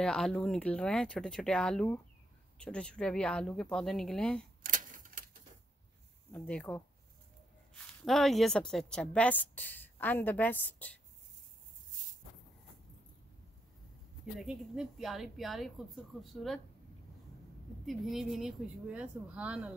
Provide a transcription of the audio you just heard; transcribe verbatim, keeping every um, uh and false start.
आलू निकल रहे हैं, छोटे छोटे आलू, छोटे छोटे अभी आलू के पौधे निकले हैं। अब देखो, आ, ये सबसे अच्छा, best, I am the best. ये देखिए कितने प्यारे प्यारे खूबसूरत खूबसूरत, इतनी भीनी भीनी खुशबू है, सुभान अल्लाह।